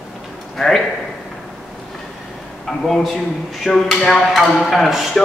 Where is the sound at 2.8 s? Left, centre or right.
Centre.